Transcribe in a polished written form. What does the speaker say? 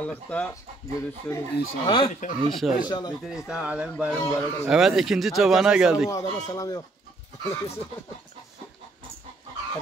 Görüşürüz. İnşallah. İnşallah. İnşallah. Bütün İslam alemi bayram mübarek olsun. Evet, ikinci çobana geldik. O adama selam yok.